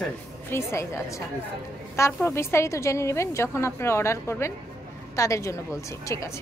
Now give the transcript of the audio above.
Free size, আচ্ছা। তারপর বিস্তারিত জেনে নেবেন যখন আপনারা অর্ডার করবেন, তাদের জন্য বলছি, ঠিক আছে।